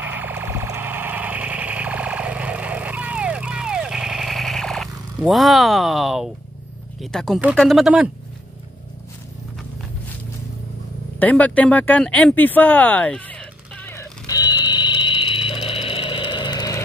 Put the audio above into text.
Wow, kita kumpulkan teman-teman. Tembak-tembakan MP5.